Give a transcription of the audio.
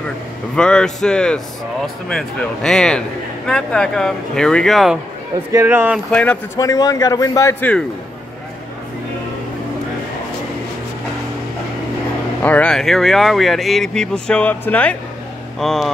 Versus Austin Mansfield. And Matt Packham. Here we go. Let's get it on. Playing up to 21. Got to win by 2. All right, here we are. We had 80 people show up tonight.